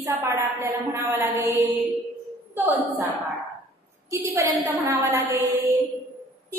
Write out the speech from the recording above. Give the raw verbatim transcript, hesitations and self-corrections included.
पाढा आपल्याला म्हणावा लागेल? दोनचा पाढा. कितीपर्यंत म्हणावा लागेल?